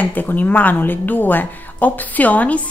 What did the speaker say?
Con in mano le due opzioni.